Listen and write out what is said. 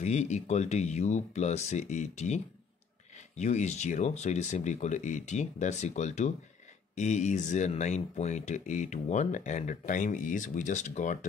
V equal to U plus AT. U is 0, so it is simply equal to AT. That's equal to A is 9.81 and time is, we just got